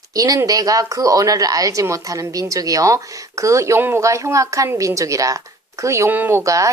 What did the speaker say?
이는 내가 그 언어를 알지 못하는 민족이요 그 용모가 흉악한 민족이라. 그 용모가